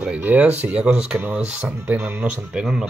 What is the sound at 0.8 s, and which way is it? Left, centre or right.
Speech, centre.